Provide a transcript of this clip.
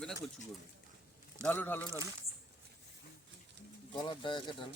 না কচু করবে। ঢালো ঢালো ঢালো। গলার ডায়াকে ঢালো।